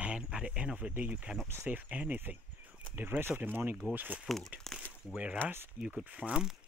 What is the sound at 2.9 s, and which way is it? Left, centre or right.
Speech, right.